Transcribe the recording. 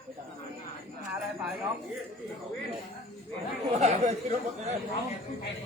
หาอะไรไปน้อง